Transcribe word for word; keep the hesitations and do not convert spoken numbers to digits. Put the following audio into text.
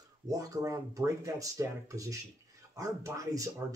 Walk around, break that static position. Our bodies are